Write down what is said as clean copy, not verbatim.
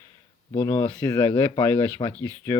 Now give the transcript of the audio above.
Bunu sizlerle paylaşmak istiyorum.